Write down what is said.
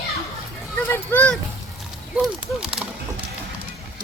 No, my foot. Boom, boom.